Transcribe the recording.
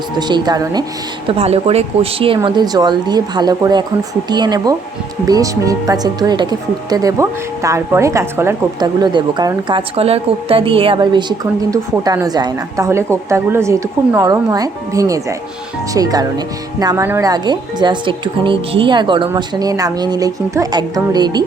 তো সেই কারণে তো ভালো করে কষিয়ে এর মধ্যে জল দিয়ে ভালো করে এখন ফুটিয়ে নেব। বেশ মিনিট পাঁচেক ধরে এটাকে ফুটতে দেব। তারপরে কাঁচকলার কোপ্তাগুলো দেবো, কারণ কাঁচকলার কোপ্তা দিয়ে আবার বেশিক্ষণ কিন্তু ফোটানো যায় না, তাহলে কোপ্তাগুলো যেহেতু খুব নরম হয় ভেঙে যায়। সেই কারণে নামানোর আগে জাস্ট একটুখানি ঘি আর গরম মশলা নিয়ে নামিয়ে নিলে কিন্তু একদম রেডি।